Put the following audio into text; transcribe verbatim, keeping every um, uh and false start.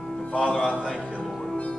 And Father, I thank you, Lord.